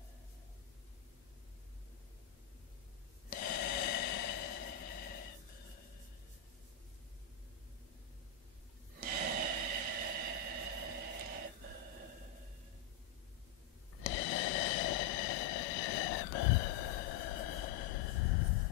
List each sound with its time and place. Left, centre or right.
3.3 s snort: left
9.0 s snort: right
13.9 s a sound: left